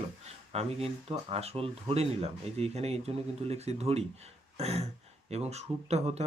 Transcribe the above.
আমি কিন্তু আসল ধরে নিলাম, এই যে এখানে, এর জন্য কিন্তু লিখছি ধরি, এবং সুদটা হতে।